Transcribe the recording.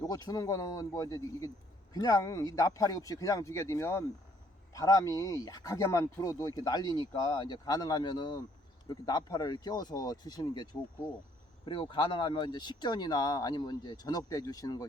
요거 주는 거는 뭐 이제 이게 그냥 이 나팔이 없이 그냥 주게 되면 바람이 약하게만 불어도 이렇게 날리니까 이제 가능하면은 이렇게 나팔을 껴서 주시는 게 좋고, 그리고 가능하면 이제 식전이나 아니면 이제 저녁 때 주시는 거.